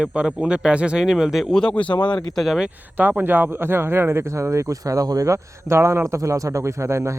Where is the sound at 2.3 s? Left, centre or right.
Centre.